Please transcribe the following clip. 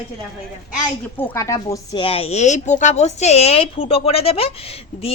দেখো, এই যে পোকাটা বসছে, এই পোকা বসছে, এই ফুটো করে দেবে দিয়ে।